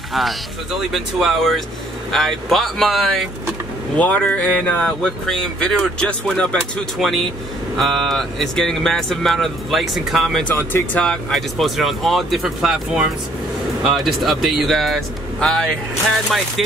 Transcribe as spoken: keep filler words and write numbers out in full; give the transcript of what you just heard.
Alright, so it's only been two hours. I bought my water and uh, whipped cream. Video just went up at two twenty. Uh, it's getting a massive amount of likes and comments on TikTok. I just posted it on all different platforms. Uh, just to update you guys. I had my